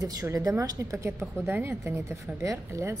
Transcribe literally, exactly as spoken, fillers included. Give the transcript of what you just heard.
Девчули, домашний пакет похудания от Таниты Фабер. Let's.